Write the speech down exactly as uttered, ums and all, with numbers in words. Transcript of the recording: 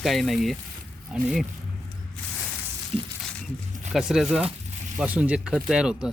काही नाही आहे. आणि कचऱ्याचा पासून जे खत तयार होतं.